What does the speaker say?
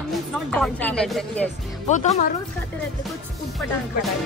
Not continental, yes. वो तो हम हर रोज खाते रहते, कुछ उटपटांग।